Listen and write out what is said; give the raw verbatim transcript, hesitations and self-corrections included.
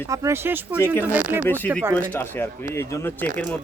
আপনারা শেষ পর্যন্ত চেকের মধ্যে বেশি দেখলে বুঝতে পারবেন। রিকোয়েস্ট আসে আর কি, এই জন্য চেকের মধ্যে।